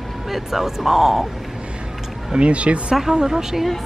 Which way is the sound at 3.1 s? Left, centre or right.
Centre.